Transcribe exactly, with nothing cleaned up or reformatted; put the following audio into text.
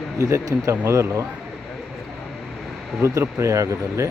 ಇದಕ್ಕಿಂತ ಮೊದಲು ರುದ್ರಪ್ರಯಾಗದಲ್ಲಿ.